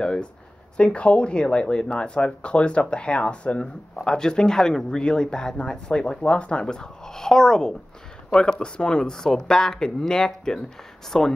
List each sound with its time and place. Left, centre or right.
0.7 s speech: left
3.9 s speech: centre
9.1 s speech: centre